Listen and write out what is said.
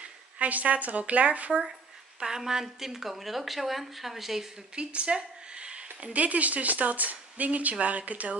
Hij staat er al klaar voor. Pama en Tim komen er ook zo aan. Gaan we eens even fietsen. En dit is dus dat dingetje waar ik het